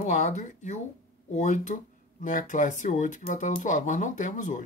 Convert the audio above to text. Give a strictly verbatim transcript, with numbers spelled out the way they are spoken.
Um lado e o oito, né, classe oito, que vai estar do outro lado, mas não temos hoje.